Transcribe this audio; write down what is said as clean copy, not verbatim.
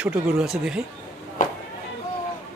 ছোট গরু আছে দেখি।